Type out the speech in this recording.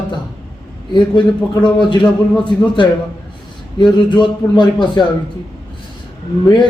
હતા, એ કોઈને પકડવામાં જિલ્લા પોલીસમાંથી નહોતા આવ્યા. એ રજૂઆત પણ મારી પાસે આવી હતી. મેં.